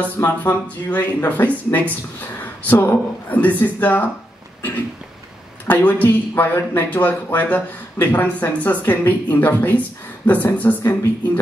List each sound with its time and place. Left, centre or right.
0.2 s speech: left
5.7 s speech: left